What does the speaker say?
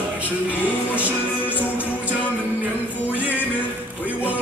是不是走出家门，娘夫也能回望。